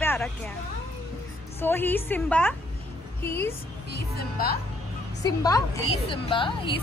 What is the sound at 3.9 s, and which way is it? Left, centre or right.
Speech, left.